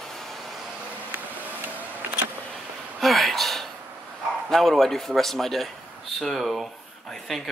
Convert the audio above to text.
All right, now what do I do for the rest of my day? So, I think